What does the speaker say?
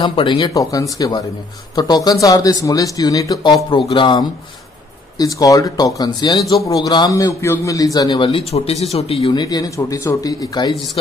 हम पढ़ेंगे टोकन्स के बारे में। तो tokens are the smallest unit of program is called tokens, यानी जो प्रोग्राम में उपयोग में ली जाने वाली छोटी सी छोटी यूनिट यानी छोटी छोटी इकाई जिसका